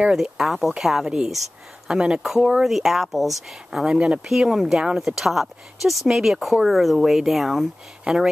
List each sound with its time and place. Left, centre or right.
0.1 s speech: centre
2.2 s speech: centre
3.9 s speech: centre